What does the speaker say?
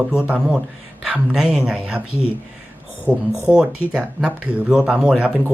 พี่โอ๊ตปราโมทย์ทำได้ยังไงครับพี่ ผมโคตรที่จะนับถือพี่โอ๊ตปราโมทย์เลยครับเป็น